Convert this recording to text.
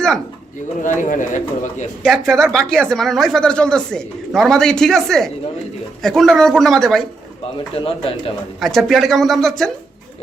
জান। যে কোনো রানিং হয় না, এক করে বাকি আছে। এক ফেদার বাকি আছে, মানে 9 ফেদার চলতেছে। নর্মাদে কি ঠিক আছে? জি, নর্মালি ঠিক আছে। কোনটা নর কোনটা মাদে ভাই? বামেরটা নর, ডানটা মাদি। আচ্ছা, পেয়ারটা কেমন দাম যাচ্ছেন?